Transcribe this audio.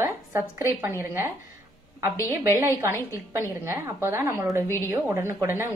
Subscribe பண்ணிருங்க. அப்படியே bell ஐக்கானையும் கிளிக் பண்ணிருங்க. அப்போதான் நம்மளோட வீடியோ உடனுக்குடனே.